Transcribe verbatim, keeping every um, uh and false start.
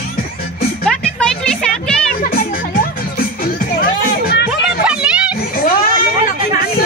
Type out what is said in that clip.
Bakit maikli sa akin? Bumabalik! One.